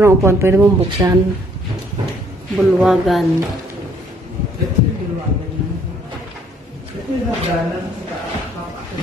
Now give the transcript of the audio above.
Ng upuan, pwede mong buksan. Bulwagan. Ito yung hagdanan sa taas.